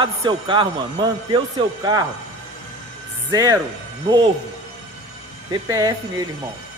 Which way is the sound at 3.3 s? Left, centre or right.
Centre.